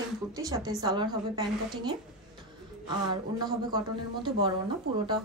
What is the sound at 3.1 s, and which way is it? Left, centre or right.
A woman's voice, centre.